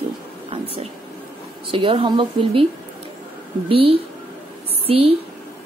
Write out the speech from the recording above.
Answer. So your homework will be B, C.